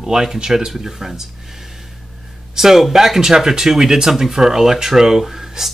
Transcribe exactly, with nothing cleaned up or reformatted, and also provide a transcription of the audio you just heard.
Like and share this with your friends. So back in chapter two, we did something for electro.